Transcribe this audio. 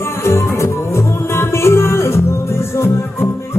Una mirada y comenzó a comer.